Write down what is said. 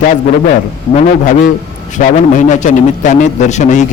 त्याचबरोबर मनोभावे श्रावण महिन्याच्या निमित्ताने दर्शनही.